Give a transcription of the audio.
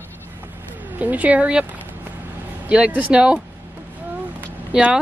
Get in your chair, hurry up. Do you like the snow? Yeah?